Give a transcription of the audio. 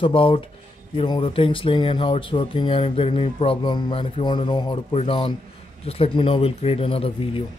About, you know, the ThinkSling and how it's working, and if there is any problem, and if you want to know how to put it on, just let me know. We'll create another video.